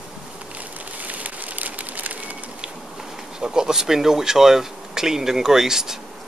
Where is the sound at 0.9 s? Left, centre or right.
Right.